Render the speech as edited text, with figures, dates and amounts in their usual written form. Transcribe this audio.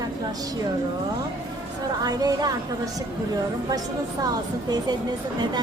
Yaklaşıyorum. Sonra aileyle arkadaşlık kuruyorum. Başınız sağ olsun teyze, neden?